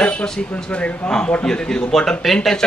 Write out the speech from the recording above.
आपका सीक्वेंस का रहेगा काम, बॉटम हाँ ये पे भी। देखो bottom pen type.